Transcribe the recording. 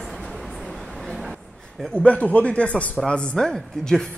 O Berto Rohden tem essas frases, né, de